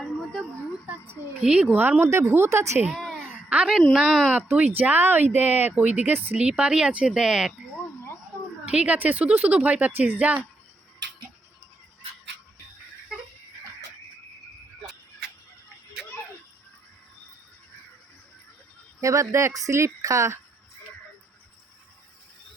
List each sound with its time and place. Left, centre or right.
1.4 s speech: centre
1.7 s speech: right
2.9 s a sound: centre
3.5 s speech: centre
4.3 s speech: right
6.6 s speech: centre
8.6 s speech: centre
13.1 s a sound: centre
19.0 s speech: right